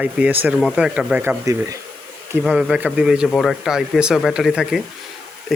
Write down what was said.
IPS এর মতো একটা ব্যাকআপ দিবে। কিভাবে ব্যাকআপ দিবে? এই যে বড় একটা আইপিএসও ব্যাটারি থাকে।